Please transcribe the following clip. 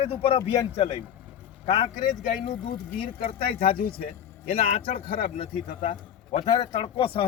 ઉપર અભિયાન ચલાવ્યું. કાંકરેજ ગાયનું દૂધ ગીર કરતાંય ઝાઝું છે, એના આંચળ ખરાબ નથી થતા, વધારે તડકો સહન.